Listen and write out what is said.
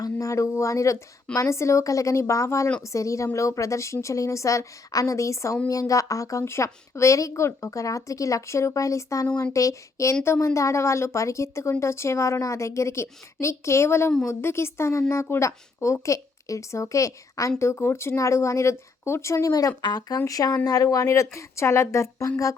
అన్నాడు అనిరుద్. మనసులో కలగని భావాలను శరీరంలో ప్రదర్శించలేను సార్ అన్నది సౌమ్యంగా ఆకాంక్ష. వెరీ గుడ్, ఒక రాత్రికి 1,00,000 రూపాయలు ఇస్తాను అంటే ఎంతోమంది ఆడవాళ్ళు పరిగెత్తుకుంటూ వచ్చేవారు నా దగ్గరికి. నీకు కేవలం ముద్దుకిస్తానన్నా కూడా okay, it's okay అంటూ కూర్చున్నాడు అనిరుద్. కూర్చోండి మేడం ఆకాంక్ష అన్నారు అనిరుద్ చాలా దర్పంగా.